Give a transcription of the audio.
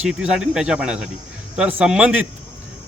शेतीसाठी आणि प्यायच्या पाण्यासाठी. तर संबंधित.